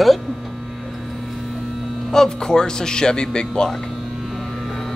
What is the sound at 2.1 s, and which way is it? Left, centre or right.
Speech, centre.